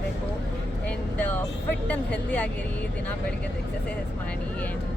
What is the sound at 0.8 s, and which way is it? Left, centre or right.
Speech, centre.